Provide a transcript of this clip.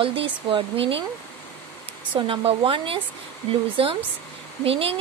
All these word meaning. So number 1 is blossoms, meaning.